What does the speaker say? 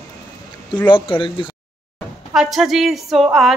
तू व्लॉग कर। अच्छा जी, सो आज।